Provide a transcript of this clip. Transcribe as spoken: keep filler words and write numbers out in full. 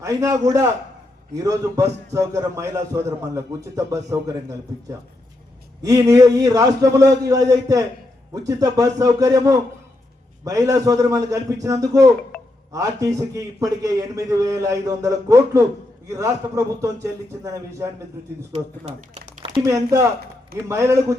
అయినా కూడా ఈరోజు బస్ సౌకర్యం మహిళా సోదరమణులకు ఉచిత బస్ సౌకర్యం కల్పించాం. ఈ ఈ రాష్ట్రంలో ఏదైతే ఉచిత బస్ సౌకర్యము మహిళా సోదరుమణులు కల్పించినందుకు ఆర్టీసీకి ఇప్పటికే ఎనిమిది వేల ఐదు వందల కోట్లు ఈ రాష్ట్ర ప్రభుత్వం చెల్లించిందనే విషయాన్ని మీ దృష్టి తీసుకొస్తున్నాను. ఎంత ఈ మహిళలకు.